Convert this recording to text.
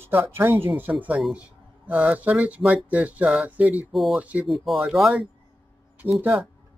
Start changing some things. So let's make this 34750, enter.